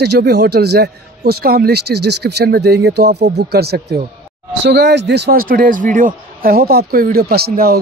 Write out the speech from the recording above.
जो भी होटल्स है उसका हम लिस्ट इस डिस्क्रिप्शन में देंगे, तो आप वो बुक कर सकते हो। So guys, this was today's video. I hope आपको ये वीडियो पसंद आया होगा।